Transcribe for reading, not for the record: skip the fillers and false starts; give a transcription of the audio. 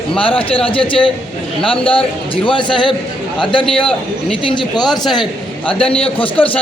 महाराष्ट्र राज्याचे नामदार झिरवाळ साहेब, आदरणीय नितीनजी पवार साहेब, आदरणीय खोसकर साहेब.